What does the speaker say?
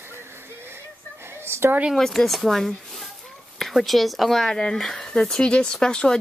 Starting with this one, which is Aladdin, the 2-disc special